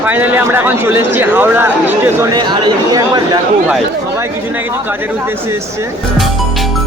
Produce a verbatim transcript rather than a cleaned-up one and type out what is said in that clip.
Finally আমরা এখন চলে এসেছি হাওড়া স্টেশনে। আর এদিকে একবার দেখো ভাই, সবাই কিছু না কিছু কাজের উদ্দেশ্যে এসেছে।